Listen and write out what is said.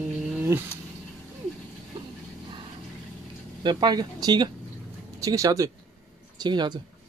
来抱一个，亲一个，亲个小嘴，亲个小嘴。